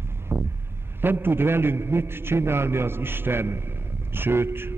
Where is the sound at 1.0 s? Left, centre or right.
Right.